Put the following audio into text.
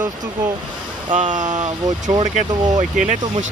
दोस्तों को वो छोड़ के तो वो अकेले तो मुश्किल।